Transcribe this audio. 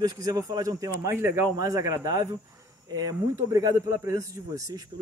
Deus quiser, eu vou falar de um tema mais legal, mais agradável. Muito obrigado pela presença de vocês, pelo